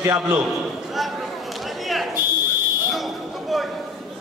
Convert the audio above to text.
Blue.